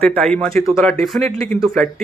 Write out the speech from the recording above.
Time আছে, তো তারা ডেফিনেটলি কিন্তু ফ্ল্যাটটি।